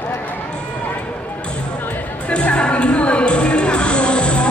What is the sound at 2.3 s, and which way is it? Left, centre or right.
Music, left.